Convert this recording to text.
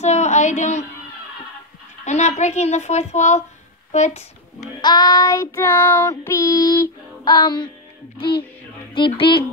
I'm not breaking the fourth wall, but I don't be the big.